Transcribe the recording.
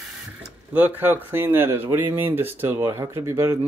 Look how clean that is. What do you mean distilled water? How could it be better than